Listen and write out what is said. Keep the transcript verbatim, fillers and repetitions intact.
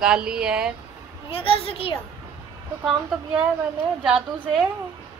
लगा ली है। ये कैसे किया? तो काम तो किया है मैंने जादू से।